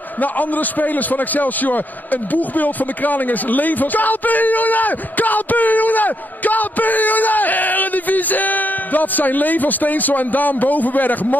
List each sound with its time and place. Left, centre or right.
0.2 s a man's voice: left